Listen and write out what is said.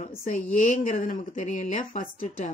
So ஏங்கிறது நமக்கு தெரியும் இல்லையா, ஃபர்ஸ்ட் டேர்ம்.